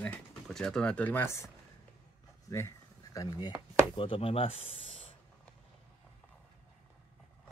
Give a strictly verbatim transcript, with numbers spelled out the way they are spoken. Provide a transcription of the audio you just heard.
ね、こちらとなっております。ね、中身ね、見ていこうと思います。